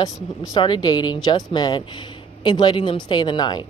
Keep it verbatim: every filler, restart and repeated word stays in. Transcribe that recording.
Started dating, just met, and letting them stay the night.